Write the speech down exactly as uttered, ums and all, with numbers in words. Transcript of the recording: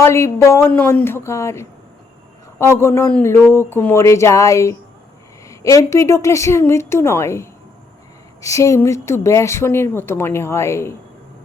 অলিবন অন্ধকার, অগণন লোক মরে যায়। এমপিডোক্লেসের মৃত্যু নয়, সেই মৃত্যু ব্যসনের মতো মনে হয়।